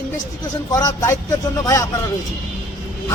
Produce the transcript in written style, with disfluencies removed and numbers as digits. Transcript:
Investigation করার দায়িত্বের জন্য ভাই আপনারা রয়েছে।